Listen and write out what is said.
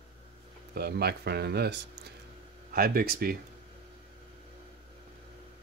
The microphone in this. Hi, Bixby.